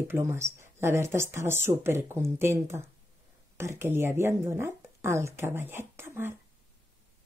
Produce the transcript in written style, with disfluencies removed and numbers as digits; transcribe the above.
Diplomes. La Berta estava supercontenta perquè li havien donat el cavallet de mar.